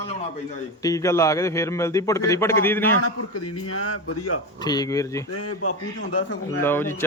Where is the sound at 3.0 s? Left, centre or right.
Left.